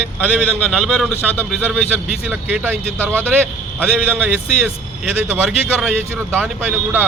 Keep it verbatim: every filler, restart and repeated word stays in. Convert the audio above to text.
అదేవిధంగా నలభై రెండు శాతం రిజర్వేషన్ బీసీలకు కేటాయించిన తర్వాతనే, అదేవిధంగా ఎస్సీ ఎస్ ఏదైతే వర్గీకరణ చేసిరో దానిపైన కూడా.